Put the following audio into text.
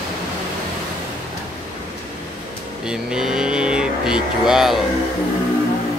Ini dijual.